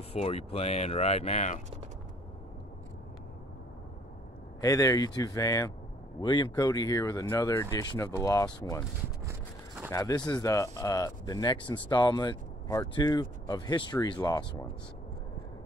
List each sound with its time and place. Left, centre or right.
0.1 s speech: left
4.6 s speech: centre
9.8 s speech: centre